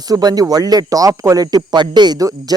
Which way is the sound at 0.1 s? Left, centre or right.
Right.